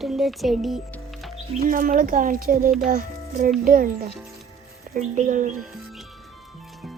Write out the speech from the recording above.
ചെടി ഇത് നമ്മൾ കാണിച്ചത് ഇതാ റെഡ് കണ്ട, റെഡ് കളർ.